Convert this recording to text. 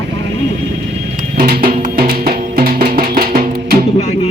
ಚುಟುಕಾಗಿ.